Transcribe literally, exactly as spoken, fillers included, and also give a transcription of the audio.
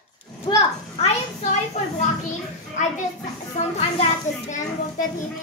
Bro, I am sorry for blocking. I just sometimes I have to stand with the T V.